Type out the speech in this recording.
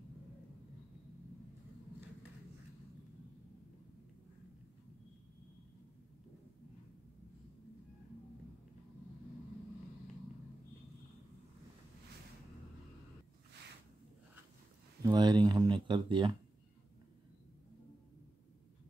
Wiring हमने कर दिया।